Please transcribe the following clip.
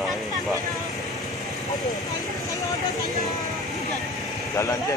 Ni, nampak. Jalan jam.